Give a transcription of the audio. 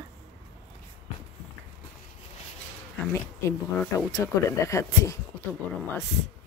আমি এই বড়টা উঁচা করে দেখাচ্ছি কত বড় মাছ।